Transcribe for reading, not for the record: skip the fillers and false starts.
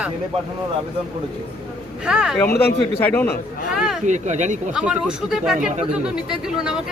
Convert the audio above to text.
জেলে পাঠানোর আবেদন করেছে। হ্যাঁ। এই অমৃতাংশু, একটু সাইড হও না। হ্যাঁ, আমার ওষুধের প্যাকেট পর্যন্ত নিতে দিল না আমাকে।